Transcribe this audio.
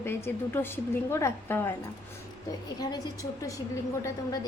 যে দুটো শিবলিঙ্গ রাখতে হয় না। তো এখানে যে ছোট্ট শিবলিঙ্গটা তোমরা।